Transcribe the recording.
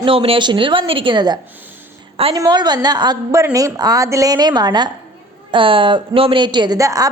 നോമിനേഷനിൽ വന്നിരിക്കുന്നത്. അനുമോൾ വന്ന് അക്ബറിനെയും ആദിലേനെയുമാണ് നോമിനേറ്റ് ചെയ്തത്.